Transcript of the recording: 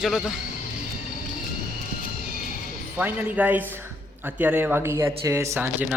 ચલો તો finally guys, અત્યારે વાગી ગયા છે સાંજના.